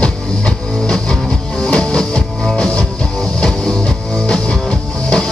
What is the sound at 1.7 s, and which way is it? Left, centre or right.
Music, centre.